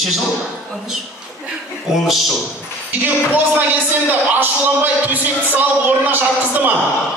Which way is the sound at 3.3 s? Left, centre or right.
Right.